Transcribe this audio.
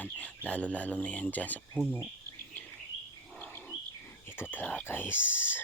Lalo-lalo na yan dyan sa puno. Ito talaga, guys.